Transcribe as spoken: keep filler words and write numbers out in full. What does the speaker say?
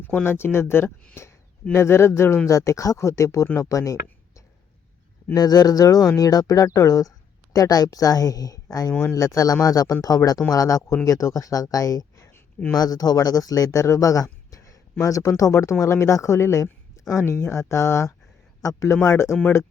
कोणाची नजर नजरच जळून जाते, खाक होते पूर्णपणे. नजर जळो आणि इडापिडा टळो त्या टाईपचं आहे हे. आणि म्हणलं चला माझा पण थोबडा तुम्हाला दाखवून घेतो कसा काय माझं थोबाड कसलं आहे. तर बघा माझं पण थोबाड तुम्हाला मी दाखवलेलं आहे. आणि आता आपलं माड मड.